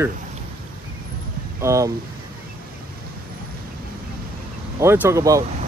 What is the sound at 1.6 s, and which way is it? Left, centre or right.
Speech, centre.